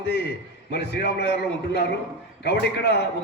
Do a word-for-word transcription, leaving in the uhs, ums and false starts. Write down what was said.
మంది మన శ్రీరామనగర్లో ఉంటున్నారు. కాబట్టి ఇక్కడ.